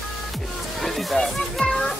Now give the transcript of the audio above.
It's really bad.